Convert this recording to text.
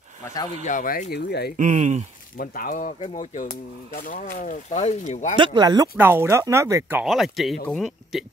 Mà sao bây giờ phải dữ vậy? Ừ. Mình tạo cái môi trường cho nó tới nhiều quá. Tức là lúc đầu đó nói về cỏ là chị cũng chị.